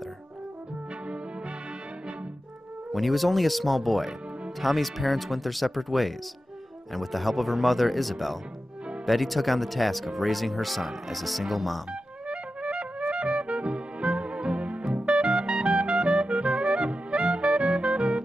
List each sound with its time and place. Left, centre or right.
2.9 s speech: centre
12.3 s music: right